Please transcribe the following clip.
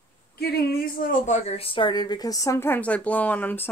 Getting these little buggers started because sometimes I blow on them,